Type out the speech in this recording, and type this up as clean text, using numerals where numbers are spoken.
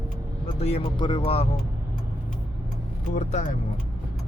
Надаємо перевагу. Повертаємо.